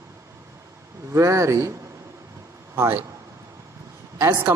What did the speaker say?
Very high. As